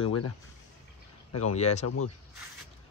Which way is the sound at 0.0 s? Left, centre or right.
Left.